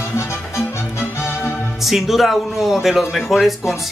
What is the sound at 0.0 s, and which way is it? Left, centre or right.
Music, left.